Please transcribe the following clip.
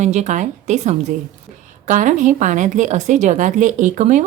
म्हणजे काय ते समजेल, कारण हे पाण्यातले असे जगातले एकमेव.